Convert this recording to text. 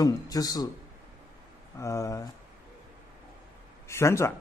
就是旋转。